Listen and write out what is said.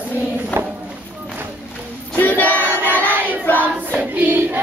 Children, where are you from? St. Peter.